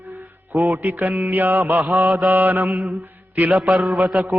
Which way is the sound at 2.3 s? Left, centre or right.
Right.